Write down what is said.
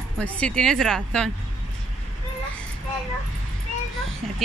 Pues sí, tienes razón.